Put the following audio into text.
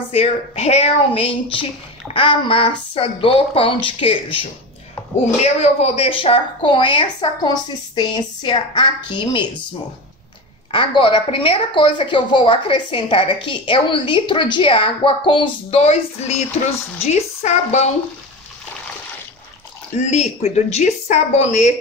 Fazer realmente a massa do pão de queijo. O meu eu vou deixar com essa consistência aqui mesmo. Agora, a primeira coisa que eu vou acrescentar aqui é 1 litro de água com os 2 litros de sabão líquido, de sabonete.